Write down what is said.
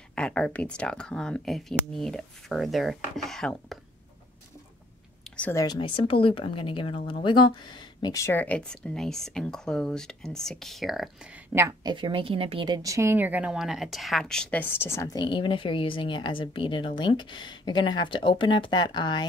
at artbeads.com if you need further help. So there's my simple loop. I'm going to give it a little wiggle, make sure it's nice and closed and secure. Now, if you're making a beaded chain, you're going to want to attach this to something. Even if you're using it as a beaded link, you're going to have to open up that eye.